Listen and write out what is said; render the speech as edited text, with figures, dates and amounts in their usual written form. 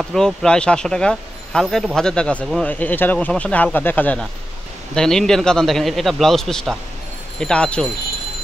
মাত্র প্রায় 700 টাকা। হালকা একটু ভাজের দাগ আছে, কোনো এছাড়া কোনো সমস্যা নেই, হালকা দেখা যায় না। দেখেন ইন্ডিয়ান কাতান, দেখেন এটা ব্লাউজ পিসটা, এটা আঁচল।